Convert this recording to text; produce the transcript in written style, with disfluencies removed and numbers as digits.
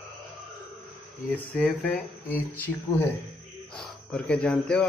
ये सेब है, ये चीकू है। पर क्या जानते हो?